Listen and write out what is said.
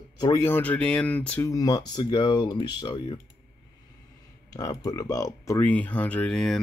300 in 2 months ago. Let me show you. I put about 300 in.